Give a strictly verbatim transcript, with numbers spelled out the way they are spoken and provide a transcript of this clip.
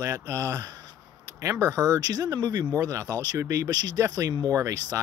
That uh, Amber Heard, she's in the movie more than I thought she would be, but she's definitely more of a side.